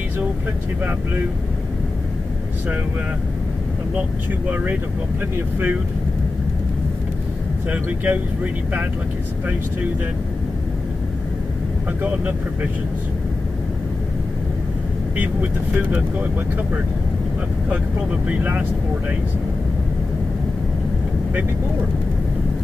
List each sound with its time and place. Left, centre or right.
7.7 s speech: right
12.0 s speech: right
15.1 s speech: right
18.2 s speech: centre